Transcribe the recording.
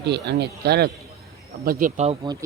અને તરત બધે ભાવ પહોંચી.